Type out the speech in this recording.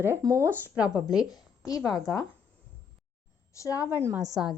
Most probably ಇವಾಗ ಶ್ರಾವಣ ಮಾಸ.